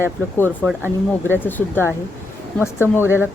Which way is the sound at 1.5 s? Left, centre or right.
Centre.